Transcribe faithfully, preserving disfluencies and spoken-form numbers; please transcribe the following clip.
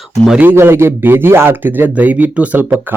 ಮರಿಗಳಿಗೆ ಬೇದಿ ಆಗ್ತಿದ್ರೆ ದಯವಿಟ್ಟು ಸ್ವಲ್ಪ.